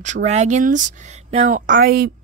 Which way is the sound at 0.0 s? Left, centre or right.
Right.